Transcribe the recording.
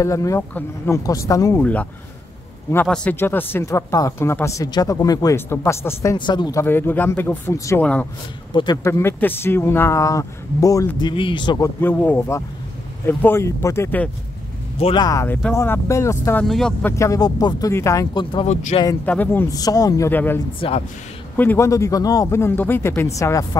A New York non costa nulla. Una passeggiata a Central Park, una passeggiata come questo, basta stare in salute, avere due gambe che funzionano, poter permettersi una bowl di riso con due uova e voi potete volare. Però era bello stare a New York perché avevo opportunità, incontravo gente, avevo un sogno da realizzare. Quindi quando dico no, voi non dovete pensare a fare